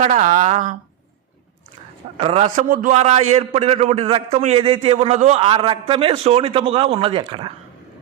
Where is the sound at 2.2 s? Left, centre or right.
Right.